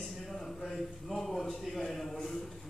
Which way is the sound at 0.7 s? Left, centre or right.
Centre.